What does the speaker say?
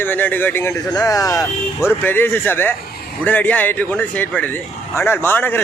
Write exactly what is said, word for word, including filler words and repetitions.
என்னென்னு கேட்டீங்கன்னு சொன்னால், ஒரு பிரதேச சபை உடனடியாக ஏற்றுக்கொண்டு செயற்படுது. ஆனால் மாநகர